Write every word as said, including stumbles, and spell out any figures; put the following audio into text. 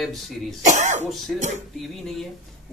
Web series वो सिर्फ एक टीवी नहीं है।